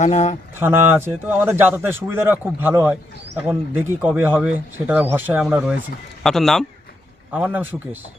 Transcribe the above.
থানা আছে, তো আমাদের যাতায়াতের সুবিধাটা খুব ভালো হয়। এখন দেখি কবে হবে, সেটার ভরসায় আমরা রয়েছি। আপনার নাম? আমার নাম সুকেশ।